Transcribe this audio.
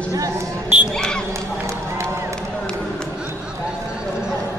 Yes.